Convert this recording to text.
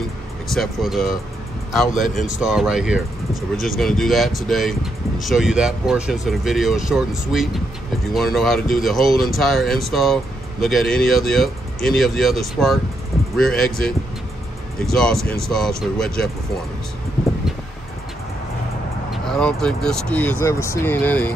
Except for the outlet install right here. So we're just gonna do that today and show you that portion so the video is short and sweet. If you wanna know how to do the whole entire install, look at any of the other Spark rear exit exhaust installs for WetJet Performance. I don't think this ski has ever seen any.